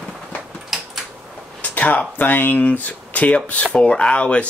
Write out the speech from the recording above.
Top things, tips for iOS.